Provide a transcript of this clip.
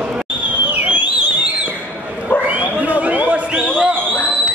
Başkanıma.